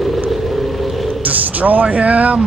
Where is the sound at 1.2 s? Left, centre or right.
Right.